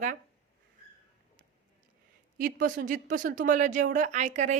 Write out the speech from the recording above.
इथपासून जिथपासून तुम्हाला जेवढं आय करायचं.